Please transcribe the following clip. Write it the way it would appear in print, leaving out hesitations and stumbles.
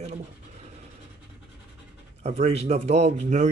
Animal. I've raised enough dogs to know